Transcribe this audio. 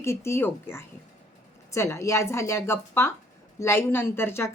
किती योग्य आहे? चला, या झाल्या गप्पा लाईव्ह नंतरच्या.